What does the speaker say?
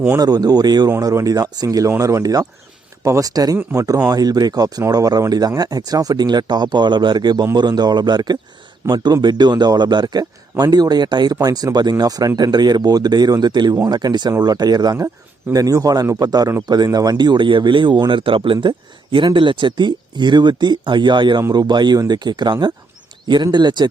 Owner வந்து ஒரே ஒரு ஓனர் வண்டி தான், சிங்கிள் ஓனர் வண்டி தான். பவர் ஸ்டேரிங் மற்றும் ஆயில் பிரேக் ஆப்ஷனோட வர்ற வண்டி தாங்க. எக்ஸ்ட்ரா ஃபிட்டிங்கில் டாப் அவைலபிளாக இருக்குது, பம்பர் வந்து அவைலபிளாக இருக்குது மற்றும் பெட்டு வந்து அவைலபிளாக இருக்குது. வண்டியோடைய டயர் பாயிண்ட்ஸ்னு பார்த்தீங்கன்னா front and rear both tyre வந்து தெளிவான கண்டிஷனில் உள்ள டயர் தாங்க. இந்த நியூ ஹாலண்ட் 3630 இந்த வண்டியுடைய விலை ஓனர் தரப்புலேருந்து 2,25,000 ரூபாய் வந்து கேட்குறாங்க. 2 லட்சத்தி